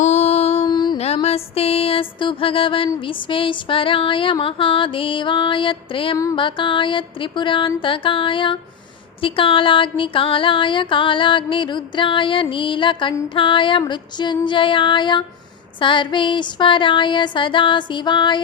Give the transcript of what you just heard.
ఓం నమస్తే అస్తు భగవన్ విశ్వేశ్వరాయ మహాదేవాయ త్ర్యంబకాయ త్రిపురాంతకాయ త్రికాలాగ్నికాలాయ కాలాగ్నిరుద్రాయ నీలకంఠాయ మృత్యుంజయాయ సర్వేశ్వరాయ సదాశివాయ.